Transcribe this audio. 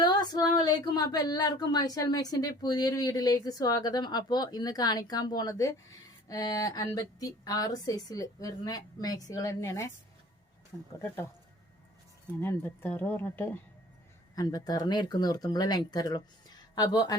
Hello, അസ്സലാമു അലൈക്കും. അപ്പോൾ എല്ലാവർക്കും മൈശാൽ മാക്സിന്റെ പുതിയൊരു വീഡിയോയിലേക്ക് സ്വാഗതം. അപ്പോൾ ഇന്ന് കാണിക്കാൻ പോണത് 56 സൈസിൽ വരുന്ന മാക്സികൾ തന്നെയാണ്. നോക്കട്ടെ കേട്ടോ, ഞാൻ 56 പറഞ്ഞിട്ട് 56-നെ ആയിരിക്കും നിർത്തുമ്പോഴേ ലെങ്ത് അറിയുള്ളൂ. അപ്പോൾ.